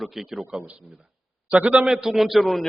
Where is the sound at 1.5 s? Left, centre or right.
Right.